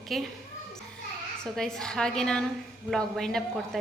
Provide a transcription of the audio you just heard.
Okay, so guys, ಹಾಗೆ ನಾನು vlog wind up ಕೊಡ್ತಾ.